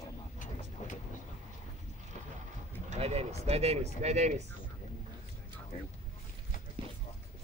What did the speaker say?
Dai Denis, dai Denis, dai Denis.